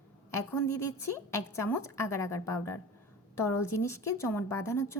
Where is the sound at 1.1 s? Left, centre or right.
Centre.